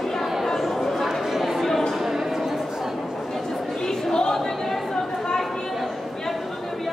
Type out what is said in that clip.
Please, all the girls of the high heel, we have to do the